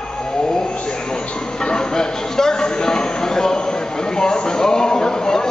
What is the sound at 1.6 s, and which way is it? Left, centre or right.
Music, centre.